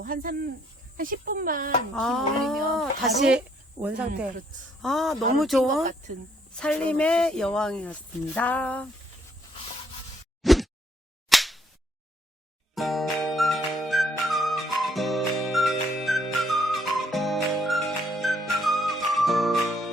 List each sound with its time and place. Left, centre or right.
0.0 s speech: right
2.0 s a woman's voice: centre
10.4 s a sound: centre
11.3 s whip: centre
12.7 s music: centre